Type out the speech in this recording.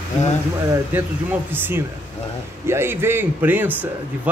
Dentro de uma oficina. E aí veio a imprensa de